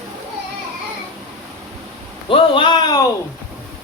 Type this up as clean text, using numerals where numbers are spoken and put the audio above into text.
Oh wow.